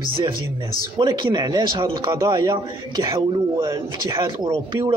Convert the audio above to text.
بزاف ديال الناس. ولكن علاش هاد القضايا كيحاولوا الاتحاد الأوروبي ولا؟